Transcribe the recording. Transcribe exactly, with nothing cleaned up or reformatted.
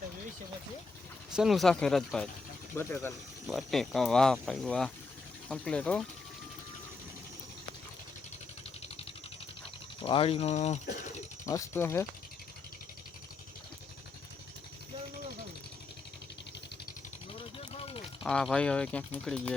શેનું શાક હે રાજભાઈ? બટેકાનું. બટેકા, વાહ ભાઈ વાહ, કમ્પ્લીટ હો. વાડીનો મસ્ત છે. આ ભાઈ હવે ક્યાંક નીકળી ગયા.